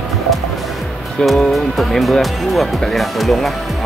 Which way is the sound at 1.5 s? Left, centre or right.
Centre.